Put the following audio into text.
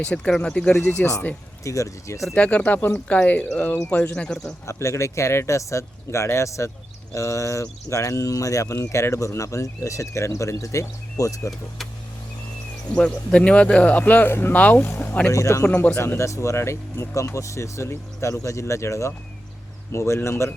शेतकऱ्यांना ती गरजेची असते. ती गरजेची असते. तर त्याकरता आपण काय उपाययोजना करता? आपल्याकडे कॅरेट असतात, गाड्या असतात. गाड्यांमध्ये आपण कॅरेट भरून आपण शेतकऱ्यांपर्यंत ते पोच करतो. बरं, धन्यवाद. आपलं नाव आणि फक्त फोन नंबर सांगा. रामदास वराडे, मुक्काम पोस्ट शिरसोली, तालुका जिल्हा जळगाव. Mobile number.